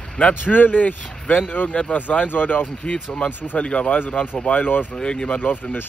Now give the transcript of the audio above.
Natürlich, wenn irgendetwas sein sollte auf dem Kiez und man zufälligerweise dran vorbeiläuft und irgendjemand läuft in eine